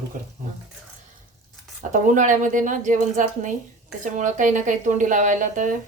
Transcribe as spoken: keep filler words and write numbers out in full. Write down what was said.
आता उन्हाळ्यामध्ये ना जेवण जात नाही, त्याच्यामुळं काही ना काही तोंडी लावायला तर.